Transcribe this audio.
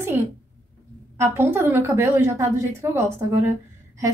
Assim, a ponta do meu cabelo já tá do jeito que eu gosto. Agora,